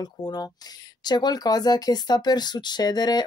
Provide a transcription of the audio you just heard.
Qualcuno. C'è qualcosa che sta per succedere.